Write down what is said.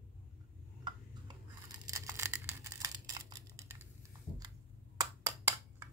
(no speech)